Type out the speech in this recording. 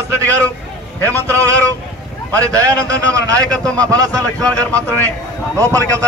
రెడ్డి గారు, హేమంతరావు గారు, మరి దయానందన్న మన నాయకత్వం మా పలాస లక్ష్మణ్ గారు మాత్రమే లోపలికి వెళ్తారు.